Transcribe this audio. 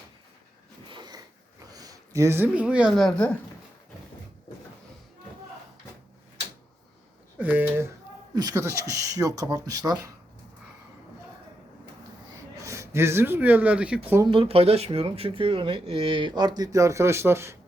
Gezdiğimiz bu yerlerde üst kata çıkış yok, kapatmışlar. Gezdiğimiz bu yerlerdeki konumları paylaşmıyorum. Çünkü hani art niyetli arkadaşlar.